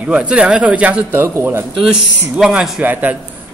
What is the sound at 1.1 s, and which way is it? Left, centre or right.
Speech, right.